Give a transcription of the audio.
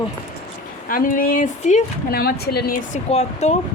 আমি নিয়ে এসেছি, মানে আমার ছেলে নিয়ে এসেছি কত।